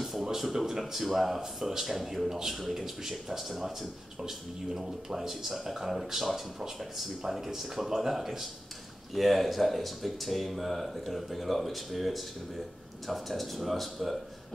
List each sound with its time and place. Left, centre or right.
0.0 s speech: centre